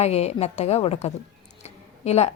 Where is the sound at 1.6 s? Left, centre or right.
Left.